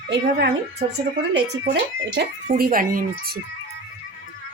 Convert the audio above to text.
এইভাবে আমি ছোট ছোট করে লেচি করে এটা পুরি বানিয়ে নিচ্ছি।